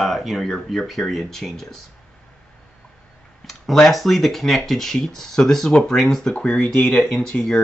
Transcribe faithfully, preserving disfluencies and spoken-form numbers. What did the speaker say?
Uh, you know, your, your period changes. Lastly, the connected sheets. So this is what brings the query data into your